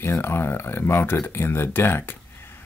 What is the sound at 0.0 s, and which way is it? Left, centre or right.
Speech, left.